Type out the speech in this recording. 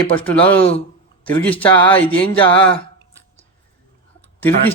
First love ತಿರ್ಗಿಸ್ಚಾ ಇದೇಂಜಾ ತಿರ್ಗಿಸ್.